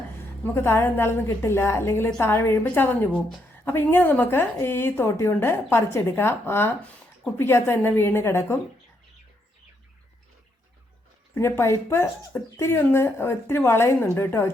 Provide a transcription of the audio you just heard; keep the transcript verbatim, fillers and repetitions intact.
നമുക്ക് താഴെ നിന്നാലൊന്നും കിട്ടില്ല, അല്ലെങ്കിൽ താഴെ വീഴുമ്പോൾ ചതഞ്ഞു പോകും. അപ്പോൾ ഇങ്ങനെ നമുക്ക് ഈ തോട്ടി കൊണ്ട് പറിച്ചെടുക്കാം. ആ കുപ്പിക്കകത്ത് തന്നെ വീണ് കിടക്കും. പിന്നെ പൈപ്പ് ഒത്തിരി ഒന്ന് ഒത്തിരി വളയുന്നുണ്ട് കേട്ടോ.